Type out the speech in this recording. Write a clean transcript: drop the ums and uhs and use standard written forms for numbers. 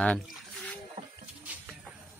Yan.